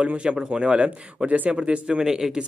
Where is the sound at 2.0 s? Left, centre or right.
Right.